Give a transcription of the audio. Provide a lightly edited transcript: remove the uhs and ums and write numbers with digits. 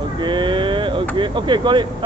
Okay, got it.